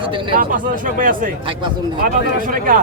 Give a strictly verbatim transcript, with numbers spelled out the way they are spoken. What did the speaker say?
না, পাঁচ হাজার শোক ভাই আছে। পাঁচ হাজার পাঁচশো টাকা।